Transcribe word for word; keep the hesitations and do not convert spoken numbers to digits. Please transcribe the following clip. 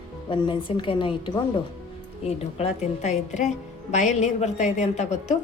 ಒಂದು ಮೆಣಸಿನ್ಕಾಯಿನ ಇಟ್ಕೊಂಡು ಈ ಢೋಕ್ಳ ತಿಂತಾ ಇದ್ದರೆ ಬಾಯಲ್ಲಿ ನೀರು ಬರ್ತಾ ಇದೆ ಅಂತ ಗೊತ್ತು.